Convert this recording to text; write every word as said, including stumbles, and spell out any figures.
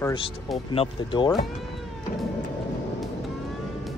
First, open up the door.